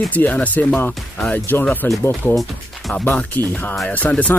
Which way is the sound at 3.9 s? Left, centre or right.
Left.